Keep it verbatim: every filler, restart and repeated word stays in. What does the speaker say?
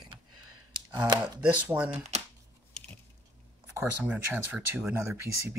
Uh, this one, of course, I'm gonna transfer to another P C B.